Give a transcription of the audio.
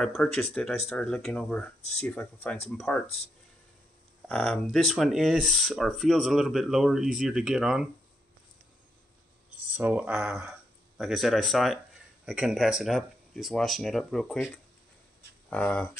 I purchased it, I started looking over to see if I can find some parts. This one is, or feels a little bit lower, easier to get on. So, like I said, I saw it. I couldn't pass it up. Just washing it up real quick.